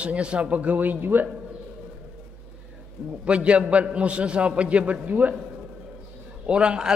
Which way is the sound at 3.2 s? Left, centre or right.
Right.